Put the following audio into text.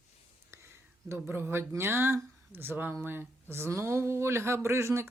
Доброго дня! З вами знову Ольга Брижник.